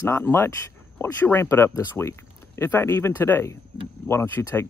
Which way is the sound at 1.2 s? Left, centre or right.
Left.